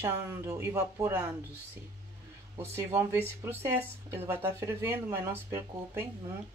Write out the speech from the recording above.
Evaporando-se. Vocês vão ver esse processo. Ele vai estar fervendo, mas não se preocupem, não.